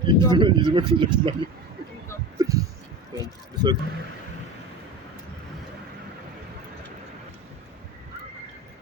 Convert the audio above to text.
Yüzüme kusacaksın abi. Tamam. Bir sonraki.